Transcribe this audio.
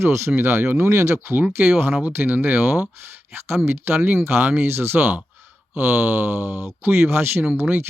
좋습니다. 요 눈이 이제 굵게 요 하나 붙어 있는데요. 약간 밑달린 감이 있어서 구입하시는 분의.